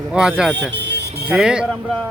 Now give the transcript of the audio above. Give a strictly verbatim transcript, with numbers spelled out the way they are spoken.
ও আচ্ছা আচ্ছা, যে এবার আমরা।